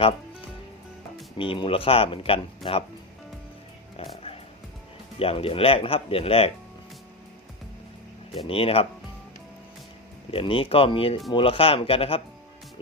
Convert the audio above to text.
ครับ มีมูลค่าเหมือนกันนะครับ อย่างเหรียญแรกนะครับเหรียญแรก เหรียญนี้นะครับ เหรียญนี้ก็มีมูลค่าเหมือนกันนะครับ